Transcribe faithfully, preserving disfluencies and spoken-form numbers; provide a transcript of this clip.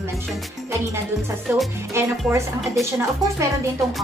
Mentioned kanina dun sa soap. And of course, ang additional, of course, meron din tong.